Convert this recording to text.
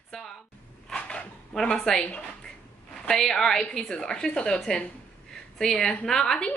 So, what am I saying? They are 8 pieces. I actually thought they were 10. So yeah, no, I think